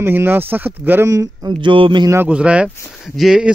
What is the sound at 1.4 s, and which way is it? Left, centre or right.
Speech, right.